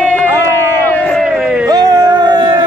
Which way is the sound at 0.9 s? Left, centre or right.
Left.